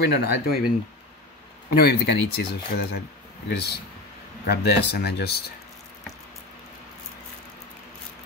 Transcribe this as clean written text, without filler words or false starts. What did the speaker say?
Wait, no, I don't even think I need scissors for this. I could just grab this and then just.